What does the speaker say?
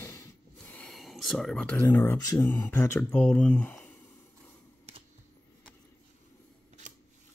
Sorry about that interruption. Patrick Baldwin.